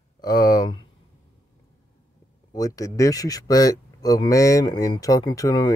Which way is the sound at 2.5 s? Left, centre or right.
Centre.